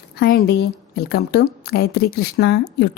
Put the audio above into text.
Hi అండి, welcome to Gayatri Krishna YouTube.